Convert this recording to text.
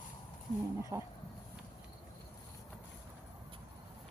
นี่นะคะ